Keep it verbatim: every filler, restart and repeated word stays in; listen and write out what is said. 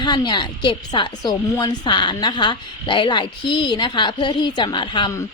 ท่านเนี่ยเก็บสะสมมวลสารนะคะ หลาย ๆ ที่นะคะ เพื่อที่จะมาทำ